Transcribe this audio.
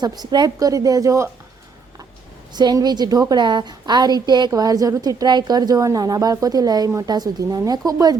Subscribe કરી દેજો. Sandwich, dhokla આ રીતે એકવાર જરૂરથી ટ્રાય કરજો. નાના બાળકોથી લઈ મોટા સુધીનાને ખૂબ જ.